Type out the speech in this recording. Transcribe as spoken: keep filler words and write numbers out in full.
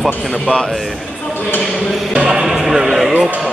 Fucking about it.